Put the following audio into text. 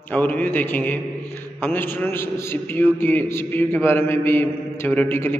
Overview देखेंगे। हमने students CPU के बारे में भी थ्योरेटिकली।